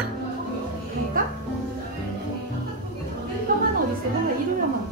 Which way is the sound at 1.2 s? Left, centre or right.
Right.